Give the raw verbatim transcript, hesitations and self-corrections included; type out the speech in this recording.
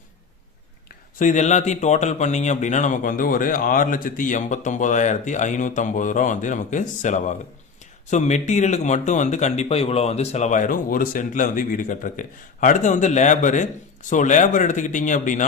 So இது எல்லாத்தையும் total பண்ணீங்க அப்படின்னா நமக்கு வந்து ஒரு ஆறு லட்சத்தி எண்பத்தொம்போதாயிரத்தி ஐநூற்றம்பது ரூபா வந்து நமக்கு செலவாகுது. ஸோ மெட்டீரியலுக்கு மட்டும் வந்து கண்டிப்பாக இவ்வளோ வந்து செலவாயிரும் ஒரு சென்ட்டில் வந்து வீடு கட்டுறதுக்கு. அடுத்து வந்து labour. So labour எடுத்துக்கிட்டீங்க அப்படின்னா.